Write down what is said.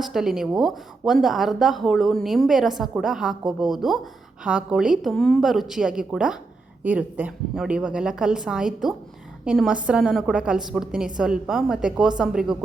ಲಾಸ್ಟಲ್ಲಿ ನೀವು ಒಂದು ಅರ್ಧ ಹೋಳು ನಿಂಬೆ ರಸ ಕೂಡ ಹಾಕ್ಕೋಬೋದು. ಹಾಕ್ಕೊಳ್ಳಿ, ತುಂಬ ರುಚಿಯಾಗಿ ಕೂಡ ಇರುತ್ತೆ. ನೋಡಿ, ಇವಾಗೆಲ್ಲ ಕಲಸಾಯಿತು. ಇನ್ನು ಮೊಸರನ್ನೂ ಕೂಡ ಕಲಿಸ್ಬಿಡ್ತೀನಿ ಸ್ವಲ್ಪ, ಮತ್ತು ಕೋಸಂಬರಿಗೂ.